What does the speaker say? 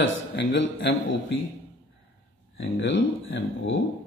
Plus angle MOP, angle MOP।